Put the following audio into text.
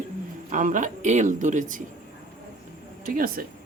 আমরা এল ধরেছি, ঠিক আছে?